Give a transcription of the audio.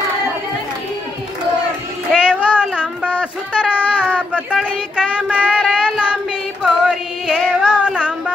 हे वो लंबा सुतरा पतली कमर लंबी पोरी, हे वो लंबा।